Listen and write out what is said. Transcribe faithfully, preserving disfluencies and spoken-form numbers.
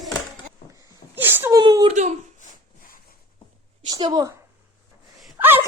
İşte onu vurdum. İşte bu.